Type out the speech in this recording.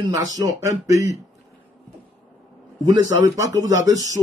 Nation, un pays. Vous ne savez pas que vous avez sauvé.